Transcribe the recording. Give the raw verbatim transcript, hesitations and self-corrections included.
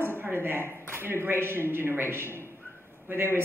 Was a part of that integration generation where there was